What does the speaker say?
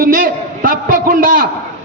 తప్పకుండా.